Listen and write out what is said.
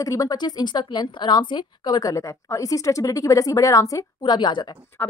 तकरीबन 25 इंच तक लेंथ आराम से कवर कर लेता है और इसी स्ट्रेचेबिलिटी की वजह से बड़े आराम से पूरा भी आ जाता है। अब।